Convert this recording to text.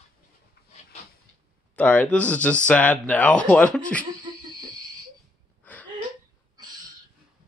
Alright, this is just sad now. Why don't you...